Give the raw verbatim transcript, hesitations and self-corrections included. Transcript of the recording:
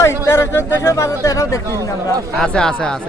তেরোশো চোদ্দশো বাজার তো এটাও দেখতেছি না আমরা। আছে আছে আছে।